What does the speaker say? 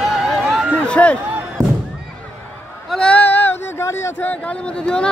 শেষ। আরে ওদিকে গাড়ি আছে, গাড়ির মধ্যে দিও না।